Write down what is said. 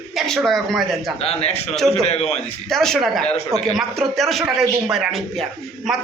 100 টাকা কমায় দেন যান। না না, 100 না, 200 টাকা কমাই দিছি। 1300 টাকা। 1300 ওকে, মাত্র 1300 টাকায় বোম্বাই রানিং পেয়ার। মাত্র।